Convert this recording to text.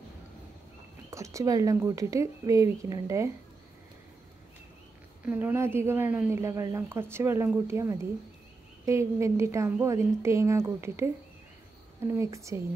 കുറച്ച് വെള്ളം കൂട്ടിയിട്ട് വേവിക്കുന്നുണ്ട്. നല്ലോണം അധികം വേണമെന്നില്ല വെള്ളം, കുറച്ച് വെള്ളം കൂട്ടിയാൽ മതി. വെന്തിട്ടാകുമ്പോൾ അതിന് തേങ്ങ കൂട്ടിയിട്ട് ഒന്ന് മിക്സ് ചെയ്യുന്നു.